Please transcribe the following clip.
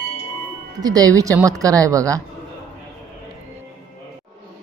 किती दैवी चमत्कार आहे बघा.